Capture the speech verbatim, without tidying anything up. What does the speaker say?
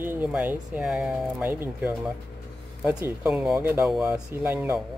Như máy xe máy bình thường mà nó chỉ không có cái đầu xi lanh nổ.